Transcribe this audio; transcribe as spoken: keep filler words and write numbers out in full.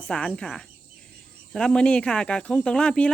สารค่ะ สำหรับมื้อนี้ค่ะก็คงต้องลาพี่